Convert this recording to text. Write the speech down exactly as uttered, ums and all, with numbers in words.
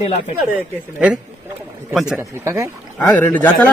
ఏది? కొంచెం ఆగు, రెండు జతలు.